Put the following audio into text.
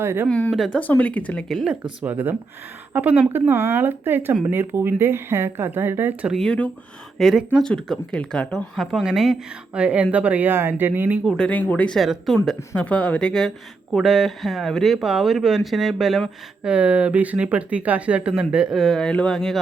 രഥ സൊമലി കിച്ചണിലേക്ക് എല്ലാവർക്കും സ്വാഗതം. അപ്പോൾ നമുക്ക് നാളത്തെ ചെമ്പനീർ പൂവിന്റെ കഥയുടെ ചെറിയൊരു രത്ന ചുരുക്കം കേൾക്കാം കേട്ടോ. അപ്പോൾ അങ്ങനെ എന്താ പറയുക, ആന്റണീനെയും കൂട്ടരെയും കൂടി ശരത്തുണ്ട്. അപ്പോൾ അവരെയൊക്കെ കൂടെ അവർ പാവൊരു മനുഷ്യനെ ബലം ഭീഷണിപ്പെടുത്തി കാശ് തട്ടുന്നുണ്ട്. അയാൾ വാങ്ങിയ.